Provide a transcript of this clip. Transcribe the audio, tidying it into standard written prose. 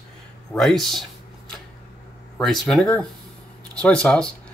Rice, rice vinegar, soy sauce.